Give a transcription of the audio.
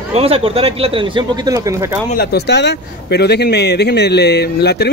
Vamos a cortar aquí la transmisión un poquito en lo que nos acabamos la tostada, pero déjenme la termino.